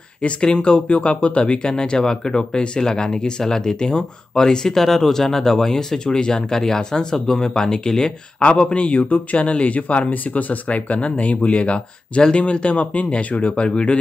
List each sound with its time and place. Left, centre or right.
0.2 s speech: left
1.7 s speech: centre
8.4 s a man's voice: left